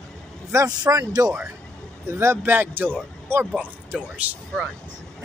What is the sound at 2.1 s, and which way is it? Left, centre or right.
Speech, right.